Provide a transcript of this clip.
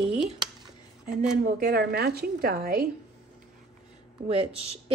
And then we'll get our matching die, which